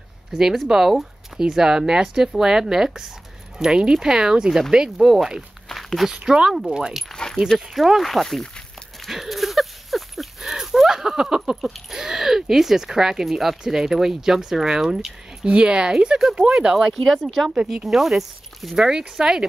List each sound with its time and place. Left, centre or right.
0.3 s speech: centre
5.7 s a sound: centre
6.1 s speech: centre
9.0 s a sound: centre
11.9 s speech: centre
15.4 s speech: centre
16.7 s speech: centre
18.9 s speech: centre